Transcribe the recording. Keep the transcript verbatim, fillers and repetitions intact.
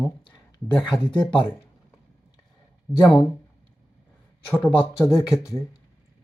দেখা দিতে পারে, যেমন ছোট বাচ্চাদের ক্ষেত্রে।